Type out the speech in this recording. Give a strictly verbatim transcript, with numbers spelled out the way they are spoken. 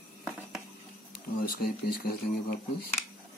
और इसका ये पेच कस देंगे वापस।